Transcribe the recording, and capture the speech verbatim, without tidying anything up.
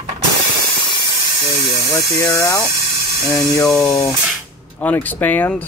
So you let the air out and you'll unexpand.